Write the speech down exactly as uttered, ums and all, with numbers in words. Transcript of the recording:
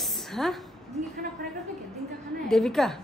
हाँ? दिन का खाना फ्राई कर दो क्या? दिन का खाना है। देविका।